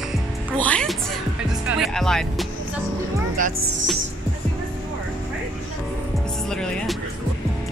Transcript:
What? I just found it. I lied. Is that the door? I think that's the door, right? This is literally it.